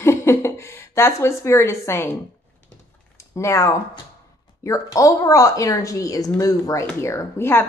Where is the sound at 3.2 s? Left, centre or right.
Left.